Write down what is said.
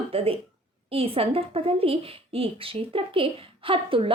ಈ ಸಂದರ್ಭದಲ್ಲಿ ಈ ಕ್ಷೇತ್ರಕ್ಕೆ 10.